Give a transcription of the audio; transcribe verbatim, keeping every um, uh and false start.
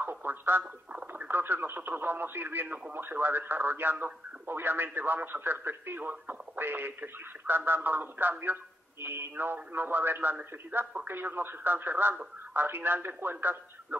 Constante. Entonces nosotros vamos a ir viendo cómo se va desarrollando. Obviamente vamos a ser testigos de que si se están dando los cambios y no, no va a haber la necesidad porque ellos nos están cerrando. A final de cuentas, lo